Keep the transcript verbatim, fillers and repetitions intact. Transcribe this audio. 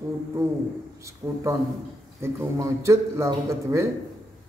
Kutu sekuton iku maujud lahu keduwe.